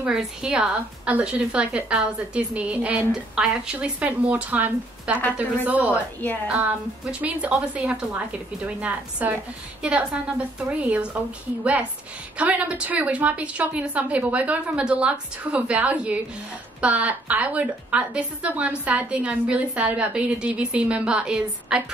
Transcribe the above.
Whereas here, I literally didn't feel like I was at Disney, and I actually spent more time back at the resort. Yeah. Which means obviously you have to like it if you're doing that. So yeah, that was our number 3. It was Old Key West. Coming at number 2, which might be shocking to some people, we're going from a deluxe to a value. Yeah. But this is the one sad thing I'm really sad about being a DVC member is I